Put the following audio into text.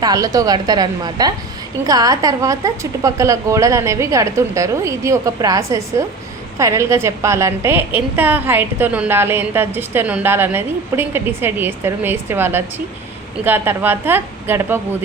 తాళ్ళతో కడతారనమాట. ఇంకా ఆ తర్వాత చుట్టుపక్కల గోడలు అనేవి కడుతుంటారు. ఇది ఒక ప్రాసెస్. ఫైనల్గా చెప్పాలంటే ఎంత హైట్తో ఉండాలి, ఎంత అడ్జస్ట్తో ఉండాలి అనేది ఇప్పుడు ఇంకా డిసైడ్ చేస్తారు మేస్త్రి వాళ్ళు వచ్చి. ఇంకా తర్వాత గడప బూది.